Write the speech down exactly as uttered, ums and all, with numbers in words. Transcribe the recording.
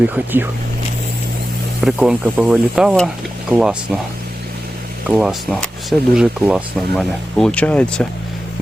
Хотів. Прикормка повилітала. Класно. Класно. Все дуже класно в мене получається.